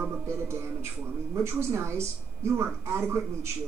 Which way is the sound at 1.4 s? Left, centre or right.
Right.